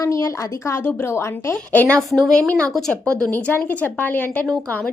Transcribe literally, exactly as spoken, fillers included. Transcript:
Emmanuel అది కాదు bro అంటే, ఎనఫ్, నువ్వేమి నాకు చెప్పొద్దు. నిజానికి చెప్పాలి అంటే నువ్వు కామెడీ.